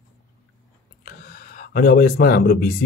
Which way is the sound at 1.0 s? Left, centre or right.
Left.